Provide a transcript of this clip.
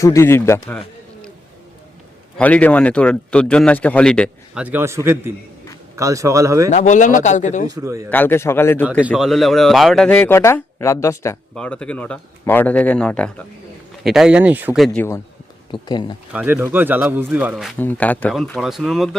ছুটি দীপদা। হ্যাঁ। হলিডে মানে তোর জন্য আজকে হলিডে। আজকে আমার সুখের দিন, কাল সকাল হবে। না বললাম না কালকে দেবো। শুরু হয়ে যাবে। কালকে সকালে দুঃখের দিন। সকাল হলে আবার 12টা থেকে কটা? রাত 10টা? 12টা থেকে 9টা। 12টা থেকে 9টা। এটাই জানিস সুখের জীবন, দুঃখের না। কাজে ঢোকো, জ্বালা বুঝতে পারো। তা তো। এখন পড়াশোনার মধ্যে।